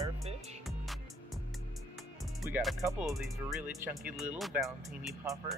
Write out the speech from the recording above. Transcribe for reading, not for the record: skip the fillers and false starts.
Fish. We got a couple of these really chunky little Valentini puffer.